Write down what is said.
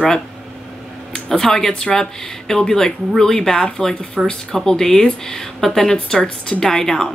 Strep. That's how I get strep. It'll be like really bad for like the first couple days, but then it starts to die down.